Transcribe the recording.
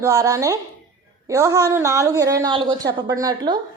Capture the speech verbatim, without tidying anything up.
ద్వారానే యోహాను నాలుగు ఇరవై నాలుగు చెప్పబడినట్లు.